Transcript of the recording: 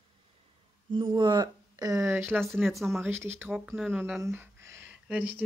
Nur, ich lasse den jetzt nochmal richtig trocknen und dann werde ich den